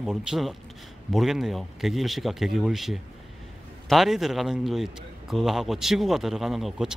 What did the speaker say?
저는 모르겠네요. 개기일식과 개기월식. 달이 들어가는 그거하고 지구가 들어가는 거 그.